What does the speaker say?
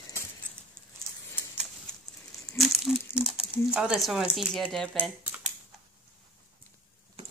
Oh, this one was easier to open.